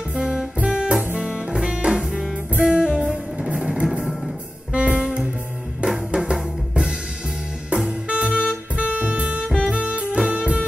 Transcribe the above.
(no speech)